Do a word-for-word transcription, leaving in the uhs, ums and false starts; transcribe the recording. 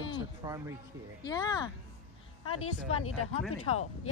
It's a primary care. Yeah. Ah, this one is the It's a- a clinic. Hospital.